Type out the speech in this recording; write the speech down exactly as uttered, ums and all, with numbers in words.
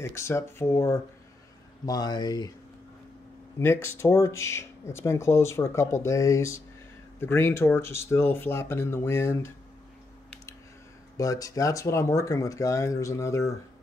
Except for my Nixtorch. It's been closed for a couple days. The green torch is still flapping in the wind. But that's what I'm working with, guys. There's another.